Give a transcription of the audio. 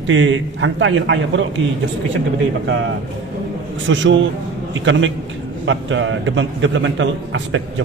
Te hangta ngi la ai ïa baroh ki justification kiba dei bad ka socio economic bad developmental aspect jong.